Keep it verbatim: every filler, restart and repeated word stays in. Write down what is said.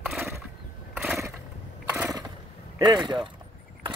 Here we go.